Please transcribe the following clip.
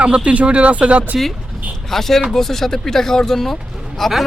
আমরা 300 ফিটের রাস্তায় যাচ্ছি হাঁসের গোসের সাথে পিঠা খাওয়ার জন্য। আপনারা।